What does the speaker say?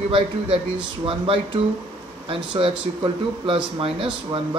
by 2, that is 1 by 2, and so x equal to plus minus 1 by.